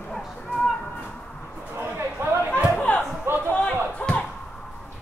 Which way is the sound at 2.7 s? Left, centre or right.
Left.